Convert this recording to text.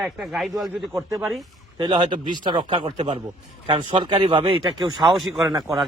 একটা গাইড ওয়াল যদি করতে পারি তাহলে হয়তো ব্রিজটা রক্ষা করতে পারবো, কারণ সরকারিভাবে এটা কেউ সাহসী করে না করার।